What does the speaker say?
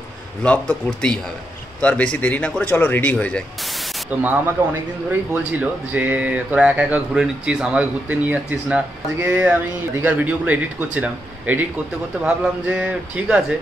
Vlog তো করতেই হবে। তো আর বেশি দেরি না করে চলো রেডি হয়ে যাই। তো মা আমাকে অনেকদিন ধরেই বলছিল যে তোরা একা একা ঘুরে নিচ্ছিস, আমাকে ঘুরতে নিয়ে যাচ্ছিস না। আজকে আমি দীঘার ভিডিওগুলো এডিট করছিলাম, এডিট করতে করতে ভাবলাম যে ঠিক আছে।